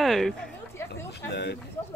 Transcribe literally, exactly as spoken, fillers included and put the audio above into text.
Leuk. Dat is leuk.